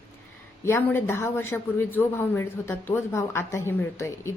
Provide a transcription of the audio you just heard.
यामुळे 10 वर्षापूर्वी जो भाव मिळत होता तोच भाव आताही मिळतोय.